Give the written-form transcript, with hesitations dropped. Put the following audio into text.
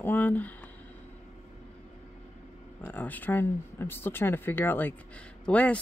One. But I'm still trying to figure out, like, the way I